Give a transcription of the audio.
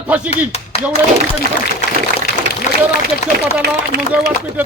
फाशी घेईन, एवढ्या या ठिकाणी सांगतो. नगराध्यक्ष पदाला मंगळवार पेठेत.